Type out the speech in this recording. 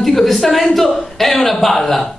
Antico Testamento è una balla.